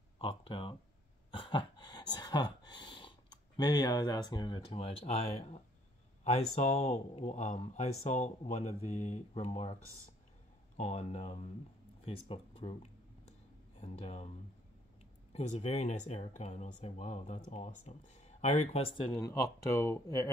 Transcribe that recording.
Octo. So maybe I was asking a bit too much. I saw one of the remarks on Facebook group, and it was a very nice Erica, and I was like, wow, that's awesome. I requested an Octo.